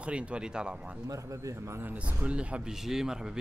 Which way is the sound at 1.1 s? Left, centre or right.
Right.